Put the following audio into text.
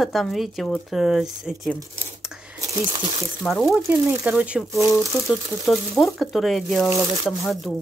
Там, видите, вот эти листики смородины. Короче, тут тот сбор, который я делала в этом году.